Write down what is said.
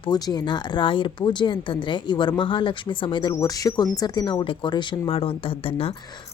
ಪೂಜೆಯನ್ನು, ರಾಯರ ಪೂಜೆ ಅಂತಂದರೆ ಈ ವರಮಹಾಲಕ್ಷ್ಮಿ ಸಮಯದಲ್ಲಿ ವರ್ಷಕ್ಕೊಂದ್ಸರ್ತಿ ನಾವು ಡೆಕೋರೇಷನ್ ಮಾಡುವಂತಹದ್ದನ್ನು.